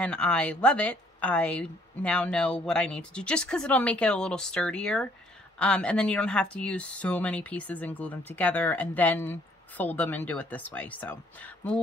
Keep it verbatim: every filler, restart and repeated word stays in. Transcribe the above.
And I love it. I now know what I need to do, just 'cause it'll make it a little sturdier. Um, and then you don't have to use so many pieces and glue them together and then fold them and do it this way. So I'm a